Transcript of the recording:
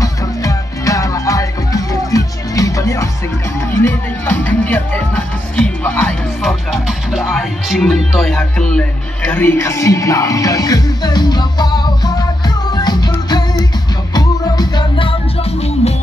Sorkar ka la ai ka PMEGP ban ïarap seng kam. Kine dei tang khyndiat eh na ki skim ba ai ka sorkar ba la ai jingmyntoi ha kylleng ka ri Khasi Pnar. Ka kyrteng la paw ha kylleng pyrthei, ka burom ka nam jong u